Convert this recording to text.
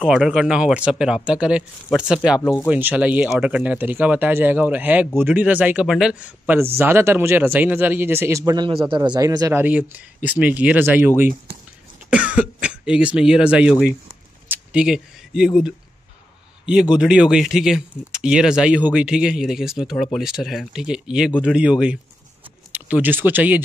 Order करना हो WhatsApp पे राब्ता करें। व्हाट्सएप पे आप लोगों को इंशाल्लाह ये ऑर्डर करने का तरीका बताया जाएगा। और है गुदड़ी रज़ाई का बंडल, पर ज़्यादातर मुझे रज़ाई नज़र आ रही है। जैसे इस बंडल में ज़्यादातर रज़ाई नज़र आ रही है, इसमें ये रज़ाई हो गई, एक इसमें ये रज़ाई हो गई, ठीक है, ये गुदड़ी हो गई, ठीक है, ये रज़ाई हो गई, ठीक है, ये देखिए इसमें थोड़ा पॉलिस्टर है, ठीक है, ये गुदड़ी हो गई। तो जिसको चाहिए।